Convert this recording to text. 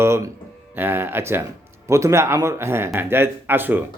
আচ্ছা, প্রথমে আমার, হ্যাঁ, যাই আসো।